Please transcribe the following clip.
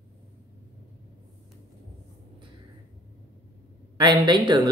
Em đến trường.